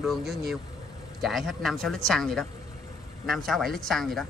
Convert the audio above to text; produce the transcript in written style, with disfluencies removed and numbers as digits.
Đương với nhiêu? Chạy hết 5-6 lít xăng gì đó, 5-6-7 lít xăng gì đó.